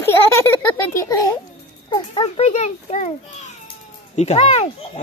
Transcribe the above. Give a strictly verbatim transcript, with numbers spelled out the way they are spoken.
ई का?